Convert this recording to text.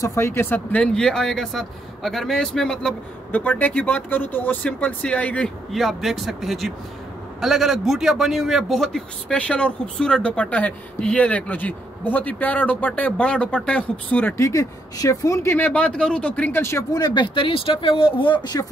सफाई के साथ प्लेन ये आएगा साथ। अगर मैं इसमें मतलब दुपट्टे की बात करूँ तो वो सिंपल सी आएगी, ये आप देख सकते हैं जी। अलग अलग बूटियां बनी हुई है, बहुत ही स्पेशल और खूबसूरत दुपट्टा है। ये देख लो जी, बहुत ही प्यारा दुपट्टा है, बड़ा दुपट्टा है, खूबसूरत, ठीक है। शेफून की मैं बात करूं तो क्रिंकल शेफून है, बेहतरीन स्टफ है वो।